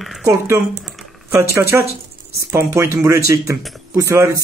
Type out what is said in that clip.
Korktum. Kaç kaç kaç. Spawn point'imi buraya çektim. Bu sefer.